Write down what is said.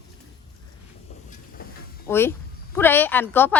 อุ้ย ผู้ใดอันกอไผ่